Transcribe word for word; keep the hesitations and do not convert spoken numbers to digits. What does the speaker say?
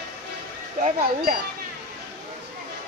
Ho hai paura?